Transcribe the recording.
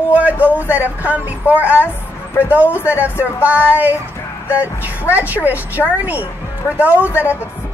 For those that have come before us, for those that have survived the treacherous journey, for those that have